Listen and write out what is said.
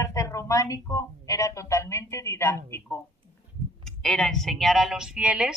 Arte románico era totalmente didáctico. Era enseñar a los fieles.